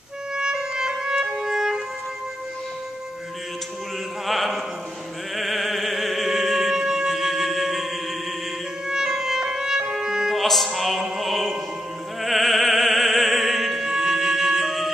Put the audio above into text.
Little lamb who made thee, dost thou know who made thee?